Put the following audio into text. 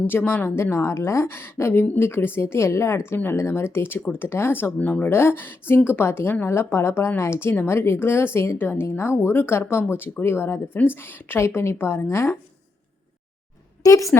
கொஞ்சமாக நான் வந்து நாரில் நான் விம் லிக்விட் சேர்த்து எல்லா இடத்துலையும் நல்லா இந்த மாதிரி தேய்ச்சி கொடுத்துட்டேன். ஸோ நம்மளோட சிங்க்கு பார்த்திங்கன்னா நல்லா பளபளன்னு ஆயிடுச்சு. இந்த மாதிரி ரெகுலராக சேர்ந்துட்டு வந்திங்கன்னா ஒரு கரப்பான்பூச்சி கூடி வராது ஃப்ரெண்ட்ஸ். ட்ரை பண்ணி பாருங்கள். டிப்ஸ்.